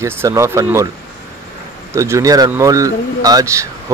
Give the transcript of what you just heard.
Son of अनमोल। तो junior अनमोल आज।